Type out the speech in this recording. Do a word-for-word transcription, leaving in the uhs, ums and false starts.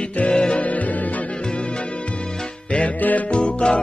Pete puka.